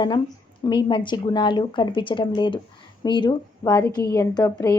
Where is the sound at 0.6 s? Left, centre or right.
Centre.